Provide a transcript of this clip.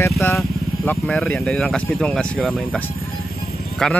Kereta Lokmer yang dari Rangkas Bitung akan segera melintas. Karena